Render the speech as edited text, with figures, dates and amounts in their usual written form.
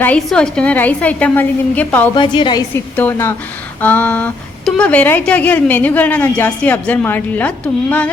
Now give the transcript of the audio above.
Rice ಅಷ್ಟೇ, rice ಐಟಮಲ್ಲಿ ನಿಮಗೆ pav bhaji rice ಇತ್ತು. ತುಂಬ ವೆರೈಟಿಯಾಗಿ ಅಲ್ಲಿ ಮೆನ್ಯುಗಳನ್ನ ನಾನು ಜಾಸ್ತಿ ಅಬ್ಸರ್ವ್ ಮಾಡಲಿಲ್ಲ. ತುಂಬ.